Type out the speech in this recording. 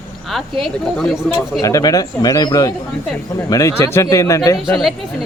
ఆ cake Christmas. అంటే madam, ఇప్పుడు మేడం, ఈ చర్చ అంటే ఏంటంటే Let me finish.